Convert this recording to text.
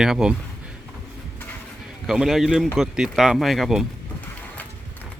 ครับผม เข้ามาแล้วอย่าลืมกดติดตามให้ครับผม